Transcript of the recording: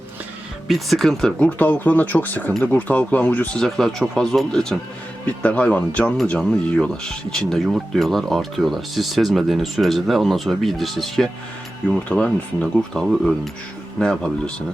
Bit sıkıntı. Gurk tavuklarında çok sıkıntı. Gurk tavukların vücut sıcaklığı çok fazla olduğu için bitler hayvanı canlı canlı yiyorlar. İçinde yumurtluyorlar, artıyorlar. Siz sezmediğiniz sürece de ondan sonra bir gidirsiniz ki yumurtaların üstünde gurk tavuğu ölmüş. Ne yapabilirsiniz?